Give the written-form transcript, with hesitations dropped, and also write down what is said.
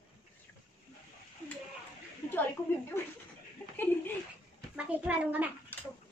बेचारे को भी। बस एक ही बार लूंगा मैं।